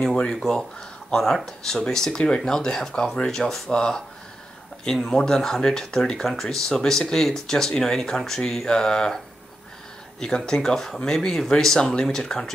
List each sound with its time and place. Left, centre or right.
0.0 s speech: centre
10.2 s speech: centre